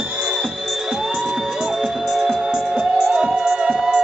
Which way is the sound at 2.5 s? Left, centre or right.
Right.